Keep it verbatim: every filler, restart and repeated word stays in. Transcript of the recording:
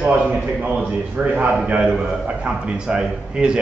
A technology, it's very hard to go to a, a company and say, here's